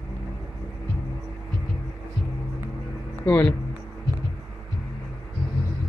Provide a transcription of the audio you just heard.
Qué bueno.